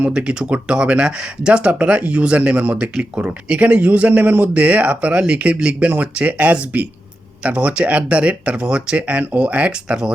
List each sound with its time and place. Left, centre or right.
0.1 s speech: centre